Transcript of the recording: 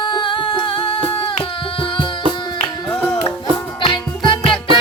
কান্দো না।